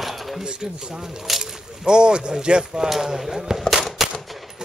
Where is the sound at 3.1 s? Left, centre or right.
Centre.